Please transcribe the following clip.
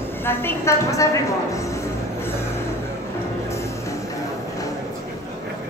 And I think that was everyone.